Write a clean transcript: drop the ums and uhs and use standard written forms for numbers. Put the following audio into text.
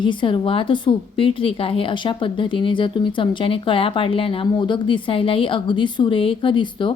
ही सर्वात सोपी ट्रिक आहे. अशा पद्धतीने जर तुम्ही चमच्याने कळ्या पाडल्या ना, मोदक दिसायलाही अगदी सुरेख दिसतो.